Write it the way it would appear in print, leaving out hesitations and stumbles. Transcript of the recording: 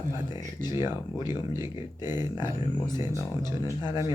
하되 주여, 물이 움직일 때 나를 못에 넣어주는 사람이.